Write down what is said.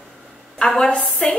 Agora, sem